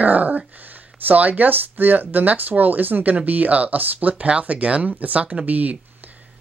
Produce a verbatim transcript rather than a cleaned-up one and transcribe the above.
So I guess the, the next whirl isn't gonna be a, a split path again. It's not gonna be